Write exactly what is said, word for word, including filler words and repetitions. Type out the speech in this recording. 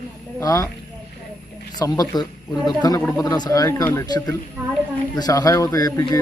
ആ സമ്പത്ത് ഒരു നിർധന കുടുംബത്തിനെ സഹായിക്കുന്ന ലക്ഷ്യത്തിൽ ഇത് ശാഖായോഗത്തെ ഏൽപ്പിക്കുകയും.